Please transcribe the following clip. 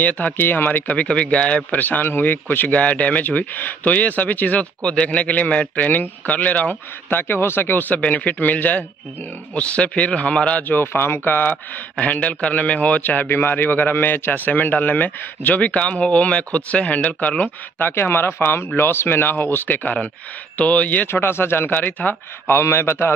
ये था कि हमारी कभी कभी गाय परेशान हुई, कुछ गाय डैमेज हुई, तो ये सभी चीज़ों को देखने के लिए मैं ट्रेनिंग कर ले रहा हूँ ताकि हो सके उससे बेनिफिट मिल जाए। उससे फिर हमारा जो फार्म का हैंडल करने में हो, चाहे बीमारी वगैरह में, चाहे सीमेंट डालने में, जो भी काम हो वो मैं खुद से हैंडल कर लूँ ताकि हमारा फार्म लॉस में ना हो उसके कारण। तो ये छोटा सा जानकारी था और मैं बता।